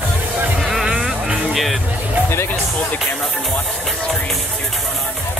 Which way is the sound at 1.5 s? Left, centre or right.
Centre.